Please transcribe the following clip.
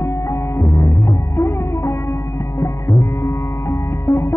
(no speech)